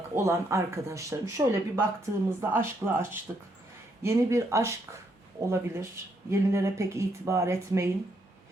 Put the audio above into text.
Olan arkadaşlarım, şöyle bir baktığımızda aşkla açtık. Yeni bir aşk olabilir. Yenilere pek itibar etmeyin.